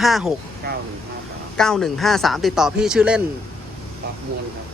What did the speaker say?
56 9153 9153 ติดต่อพี่ชื่อเล่น ปักมวลครับ